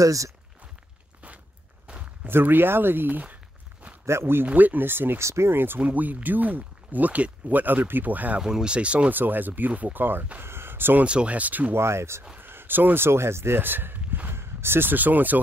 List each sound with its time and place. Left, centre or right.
2.2 s speech: right
4.0 s speech: right
4.5 s speech: right
5.2 s speech: right
5.8 s speech: right
8.4 s speech: centre
9.1 s speech: right
10.4 s a sound: right
11.1 s speech: right
11.7 s speech: right
12.4 s speech: right
13.6 s speech: right
14.3 s speech: right